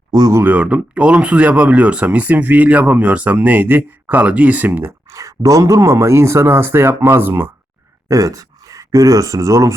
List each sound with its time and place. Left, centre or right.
0.2 s speech: right
0.4 s speech: centre
4.9 s speech: right
8.0 s speech: right